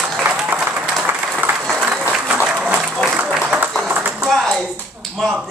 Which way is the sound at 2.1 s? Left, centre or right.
Centre.